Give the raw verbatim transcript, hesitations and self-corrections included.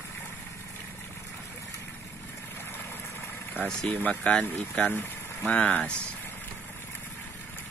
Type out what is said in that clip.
Kasih makan ikan mas.